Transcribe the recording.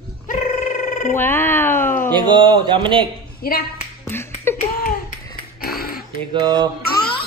Wow. Diego, Dominic. Mira. Diego.